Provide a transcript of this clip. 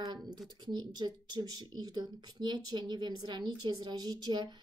że czymś ich dotkniecie, nie wiem, zranicie, zrazicie.